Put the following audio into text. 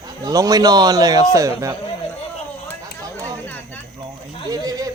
ลงไปนอนเลยครับเสิร์ฟนะครับ ลองไอ้นี่ดู